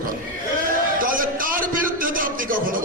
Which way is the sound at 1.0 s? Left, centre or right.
Right.